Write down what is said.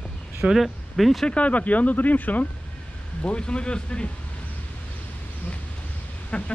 Şöyle beni çek abi, bak yanında durayım şunun. Boyutunu göstereyim.